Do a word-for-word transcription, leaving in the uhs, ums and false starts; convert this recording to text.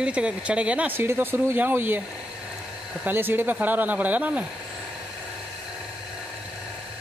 सीढ़ी चढ़े गए ना, सीढ़ी तो शुरू यहाँ हुई है, तो पहले सीढ़ी पे खड़ा रहना पड़ेगा ना हमें।